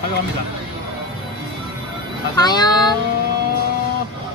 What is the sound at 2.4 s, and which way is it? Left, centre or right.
Speech, centre.